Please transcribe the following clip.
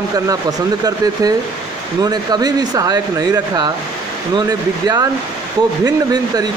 करना पसंद करते थे। उन्होंने कभी भी सहायक नहीं रखा। उन्होंने विज्ञान को भिन्न भिन्न तरीकों।